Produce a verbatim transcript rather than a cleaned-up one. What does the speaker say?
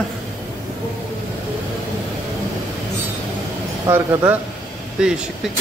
Arkada değişiklik.